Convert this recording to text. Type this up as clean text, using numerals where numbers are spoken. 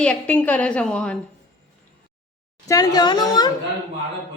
Acting કરે છે મોહન. ચાલ જવાનું મોહન. મારે.